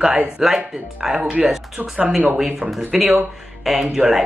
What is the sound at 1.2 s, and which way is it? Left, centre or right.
Speech, right.